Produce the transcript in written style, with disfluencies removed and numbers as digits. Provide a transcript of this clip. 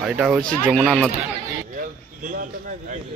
ଏଇଟା ହଉଛି ଯମୁନା ନଦୀ।